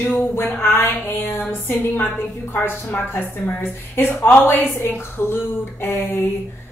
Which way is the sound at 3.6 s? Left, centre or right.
Left.